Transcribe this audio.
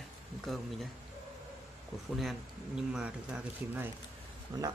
Phím cơ của mình đây, của Full Hand. Nhưng mà thực ra cái phím này nó nặng.